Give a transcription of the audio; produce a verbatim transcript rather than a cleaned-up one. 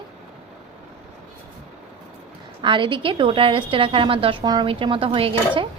আর এদিকে ডোটা রেস্টে রাখার আমার দশ পনেরো মিনিটের মতো হয়ে গেছে।